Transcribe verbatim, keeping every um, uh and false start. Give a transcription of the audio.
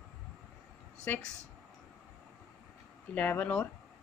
Six, eleven और।